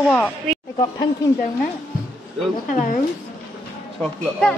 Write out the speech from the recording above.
What? They got pumpkin donuts. Look at those. Chocolate.